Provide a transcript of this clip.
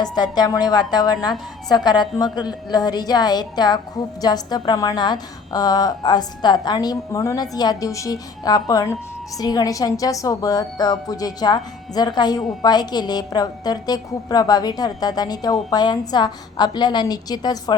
असतात. त्यामुळे वातावरणात सकारात्मक लहरी ज्या आहेत त्या खूप जास्त प्रमाणात असतात आणि म्हणूनच या दिवशी आपण श्री गणेशांच्या सोबत पूजेच्या जर काही उपाय केले तर ते खूप प्रभावी ठरतात आणि त्या उपायांचा आपल्याला निश्चितच फळ.